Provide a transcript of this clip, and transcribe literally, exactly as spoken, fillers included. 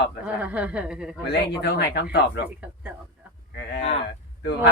อบว่าซั่นมื้อแรงสิโทรให้คำตอบดอก คำตอบดอก เออตู้